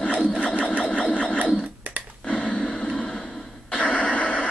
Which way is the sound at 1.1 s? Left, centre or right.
Left.